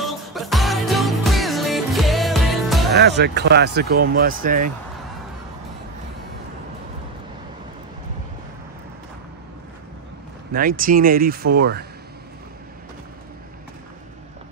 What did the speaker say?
But I don't really care. That's a classical Mustang. 1984.